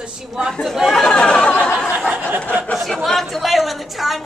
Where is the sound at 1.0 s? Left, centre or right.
Left.